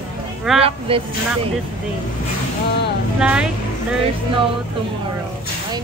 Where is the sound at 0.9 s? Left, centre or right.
Centre.